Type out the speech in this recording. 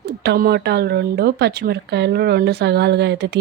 టమోటాలు 2, పచ్చిమిరపకాయలు 2 సగాలుగా అయితే.